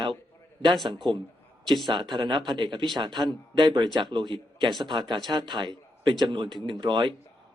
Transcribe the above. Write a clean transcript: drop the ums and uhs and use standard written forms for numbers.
ว ด้านสังคม จิตสาธารณพันเอกอภิชาท่านได้บริจาคโลหิตแก่สภากาชาดไทย เป็นจำนวนถึง 100